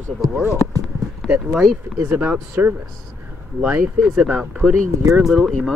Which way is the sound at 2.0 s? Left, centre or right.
Right.